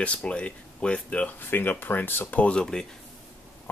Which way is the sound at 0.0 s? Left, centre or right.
Centre.